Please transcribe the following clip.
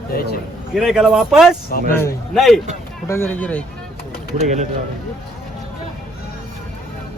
गिरायकाला वापस नाही. कुठे गेले गिराईक? कुठे गेले?